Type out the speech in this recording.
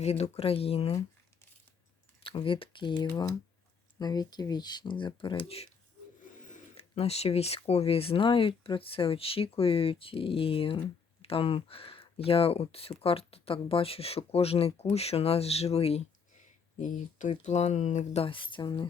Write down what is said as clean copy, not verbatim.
Від України, від Києва, на віки вічні, заперечую. Наші військові знають про це, очікують, і там я от цю карту так бачу, що кожний кущ у нас живий. І той план не вдасться в них.